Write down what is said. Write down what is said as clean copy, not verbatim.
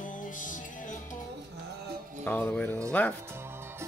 All the way to the left.